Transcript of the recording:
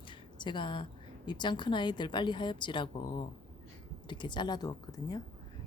제가 잎장 큰 아이들 빨리 하엽지라고 이렇게 잘라 두었거든요.